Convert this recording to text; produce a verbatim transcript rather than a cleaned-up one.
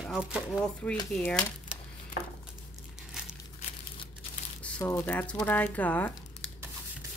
I'll put all three here. So that's what I got.